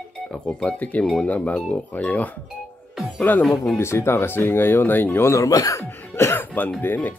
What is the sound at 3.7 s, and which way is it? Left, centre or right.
Speech, left.